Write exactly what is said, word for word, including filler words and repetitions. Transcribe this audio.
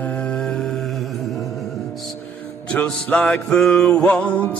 Just like the ones.